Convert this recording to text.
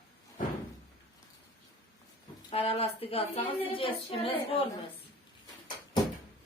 Kara lastik alsanız hiç eskimez, görmez.